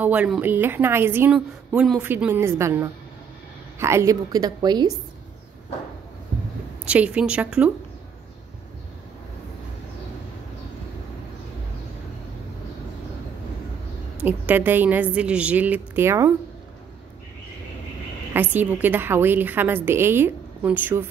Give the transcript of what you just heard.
هو اللي إحنا عايزينه والمفيد بالنسبة لنا. هقلبه كده كويس، شايفين شكله؟ ابتدى ينزل الجل بتاعه. هسيبه كده حوالي 5 دقايق ونشوف.